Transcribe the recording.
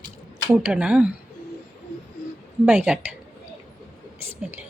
ಊಟನಾ? ಬೈಗಟ್. Bismillah.